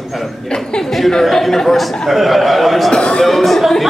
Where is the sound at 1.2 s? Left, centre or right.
Centre.